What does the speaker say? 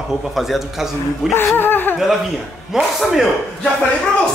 Roupa, fazia do casulinho bonitinho. Ela vinha, nossa meu, já falei pra você.